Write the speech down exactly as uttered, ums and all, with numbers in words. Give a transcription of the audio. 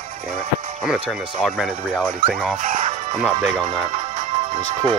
Damn it. I'm gonna turn this augmented reality thing off. I'm not big on that. It's cool.